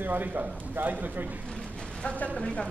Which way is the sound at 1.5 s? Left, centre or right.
Left.